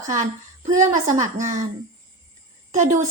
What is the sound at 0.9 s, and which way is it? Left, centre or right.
Speech, right.